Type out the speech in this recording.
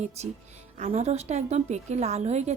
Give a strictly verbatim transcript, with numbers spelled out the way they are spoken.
নিয়েছি। আনারসটা একদম পেকে লাল হয়ে গেছে।